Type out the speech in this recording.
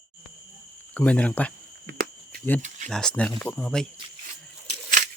Kumain na lang pa. Yun, last na lang po mga bay.